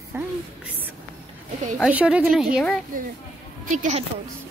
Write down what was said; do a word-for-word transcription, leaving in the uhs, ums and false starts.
Thanks. Okay. Are you sure they're gonna hear it? The, take the headphones.